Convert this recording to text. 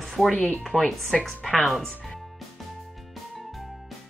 48.6 pounds.